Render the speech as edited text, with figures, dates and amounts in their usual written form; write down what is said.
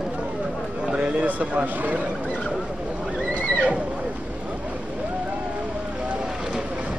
Umbrelele sunt mașini.